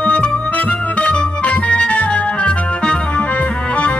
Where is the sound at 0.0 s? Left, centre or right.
Left.